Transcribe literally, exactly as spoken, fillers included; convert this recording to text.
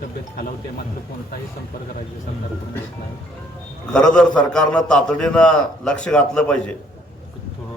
तब्येत खालावते, मात्र कोणताही संपर्क राज्य सरकारकडून होत नाही. खरं तर सरकारनं तातडीनं लक्ष घातलं पाहिजे.